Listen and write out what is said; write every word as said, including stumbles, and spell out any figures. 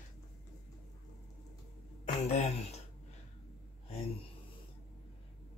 And then, and.